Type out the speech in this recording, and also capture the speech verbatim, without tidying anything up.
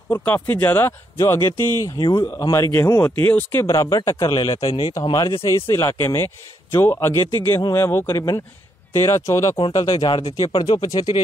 और काफ़ी ज़्यादा जो अगेती हमारी गेहूं होती है उसके बराबर टक्कर ले लेता है। नहीं तो हमारे जैसे इस इलाके में जो अगेती गेहूं है वो करीबन तेरह चौदह क्विंटल तक झाड़ देती है, पर जो पछेती।